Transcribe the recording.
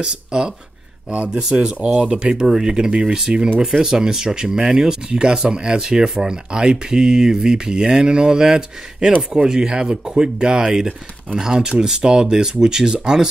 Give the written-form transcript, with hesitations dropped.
This up. This is all the paper you're going to be receiving with it, some instruction manuals. You got some ads here for an IPVPN and all that. And of course, you have a quick guide on how to install this, which is